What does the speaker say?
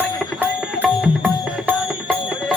I love you.